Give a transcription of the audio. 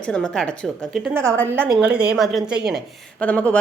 നമുക്ക് അടച്ചു വെക്കാം. കിട്ടുന്ന കവറെല്ലാം നിങ്ങൾ ഇതേമാതിരി ഒന്ന് ചെയ്യണേ. അപ്പോൾ നമുക്ക്.